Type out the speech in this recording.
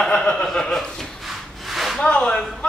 Malo je.